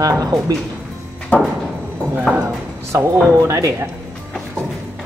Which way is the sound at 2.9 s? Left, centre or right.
Right.